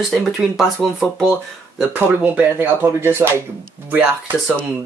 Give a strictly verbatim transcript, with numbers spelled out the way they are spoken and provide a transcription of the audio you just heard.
Just in between basketball and football, there probably won't be anything. I'll probably just like react to some.